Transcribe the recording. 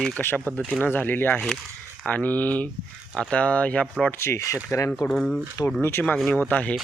कशा पद्धतीनं झालेली आहे आणि आता ह्या प्लॉटची शेतकऱ्यांकडून तोडणीची मागणी होत आहे.